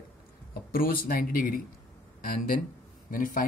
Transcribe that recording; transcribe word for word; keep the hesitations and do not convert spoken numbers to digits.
approached ninety degree, and then when it finally